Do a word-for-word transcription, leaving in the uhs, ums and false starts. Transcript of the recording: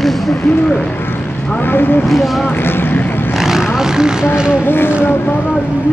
してくる新井ですが、秋田の方がまだ逃げ。